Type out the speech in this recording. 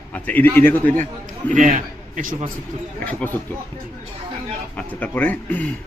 আচ্ছা, এটা কত এটা? এটা 175। 175। আচ্ছা, তারপরে?